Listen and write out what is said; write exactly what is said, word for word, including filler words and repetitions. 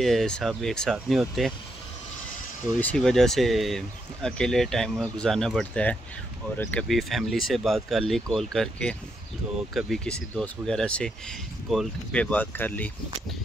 सब एक साथ नहीं होते, तो इसी वजह से अकेले टाइम गुजारना पड़ता है। और कभी फैमिली से बात कर ली कॉल करके, तो कभी किसी दोस्त वगैरह से कॉल पे बात कर ली।